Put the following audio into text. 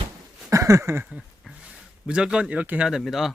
무조건 이렇게 해야 됩니다.